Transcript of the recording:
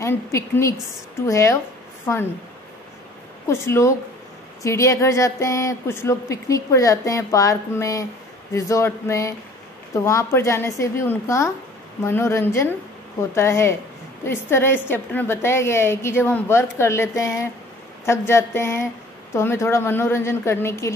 And picnics to have fun. कुछ लोग चिड़ियाघर जाते हैं, कुछ लोग पिकनिक पर जाते हैं, पार्क में, रिजॉर्ट में, तो वहाँ पर जाने से भी उनका मनोरंजन होता है। तो इस तरह इस चैप्टर में बताया गया है कि जब हम वर्क कर लेते हैं, थक जाते हैं, तो हमें थोड़ा मनोरंजन करने के।